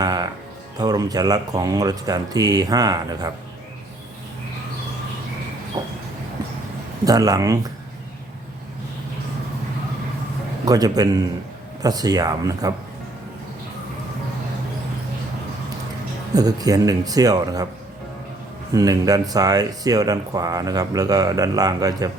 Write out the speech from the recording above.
พระบรมฉายาลักษณ์ของรัชกาลที่ 5 นะครับ ด้านหลัง ก็จะเป็นพระสยามนะครับ แล้วก็เขียนหนึ่งเสี้ยวนะครับหนึ่งด้านซ้ายเสี้ยวด้านขวานะครับ แล้วก็ด้านล่างก็จะ